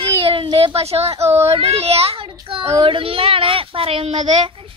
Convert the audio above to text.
ഉണ്ട്, പക്ഷെ ഓടില്ല, ഓടുന്നാണ് പറയുന്നത്.